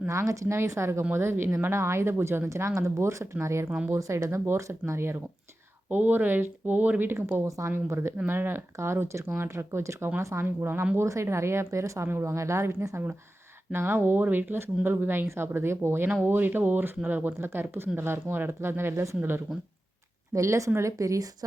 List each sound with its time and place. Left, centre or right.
0.1 s speech: right
3.7 s speech: centre
3.9 s speech: right
5.9 s speech: right
7.4 s speech: right